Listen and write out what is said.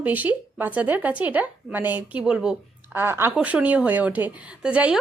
বেশি বাচ্চাদের কাছে এটা মানে কি বলবো আকর্ষণীয় হয়ে ওঠে। তো যাই হোক।